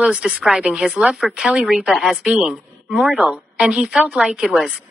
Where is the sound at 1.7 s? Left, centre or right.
Centre.